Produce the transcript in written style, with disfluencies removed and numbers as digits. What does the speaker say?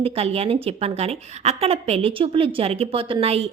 కళ్యాణ్ అని చెప్పాను. కానీ అక్కడ పెళ్లి చూపులు జరిగిపోతున్నాయి.